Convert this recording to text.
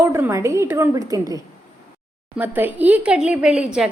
Powder ಮಾಡಿ ಇಟ್ಕೊಂಡು ಬಿಡ್ತೀನಿ ರೀ. ಮತ್ತು ಈ ಕಡ್ಲಿಬೇಳೆ.